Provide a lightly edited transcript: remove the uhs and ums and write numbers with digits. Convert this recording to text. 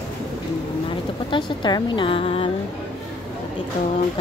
Narito po tayo sa terminal. Ito ang